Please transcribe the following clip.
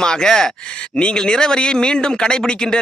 நீங்கள் நிறவரியை மீண்டும் கடைபிடிக்கின்ற.